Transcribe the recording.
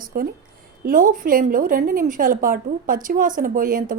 లో ఫ్లేమ్లో 2 నిమిషాల పాటు పచ్చివాసన పోయేంత.